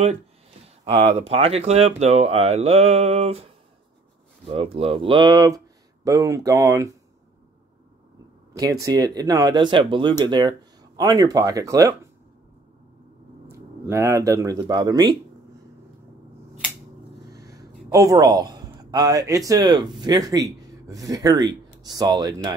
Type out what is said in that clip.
It. The pocket clip, though, I love. Love, love, love. Boom, gone. Can't see it. No, it does have Beluga there on your pocket clip. Nah, it doesn't really bother me. Overall, it's a very, very solid knife.